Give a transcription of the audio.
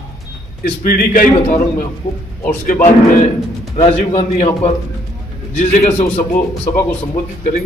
इस पीढ़ी का ही बता रहा हूं मैं आपको। और उसके बाद में राजीव गांधी यहाँ पर जिस जगह से वो सभा को संबोधित करेंगे।